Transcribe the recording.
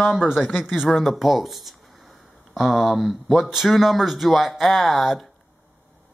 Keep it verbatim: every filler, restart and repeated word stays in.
Numbers, I think these were in the posts. Um, what two numbers do I add?